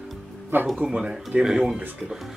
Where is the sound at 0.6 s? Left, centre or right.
Centre.